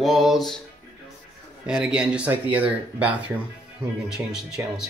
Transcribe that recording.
Walls. And again, just like the other bathroom, you can change the channels.